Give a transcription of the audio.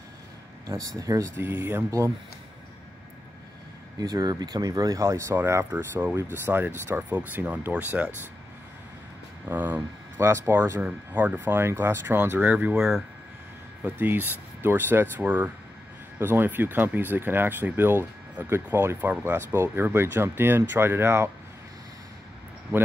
Here's the emblem. These are becoming very highly sought after, so we've decided to start focusing on Dorsets. Glass bars are hard to find, Glastrons are everywhere, but these Dorsets were, there's only a few companies that can actually build a good quality fiberglass boat. Everybody jumped in, tried it out, went